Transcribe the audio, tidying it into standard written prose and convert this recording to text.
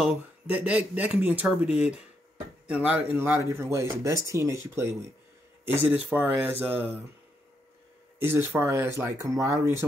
That can be interpreted in a lot of different ways. The best teammates you play with. Is it as far as like camaraderie and